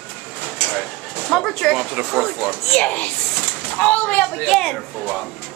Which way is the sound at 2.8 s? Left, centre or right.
Left.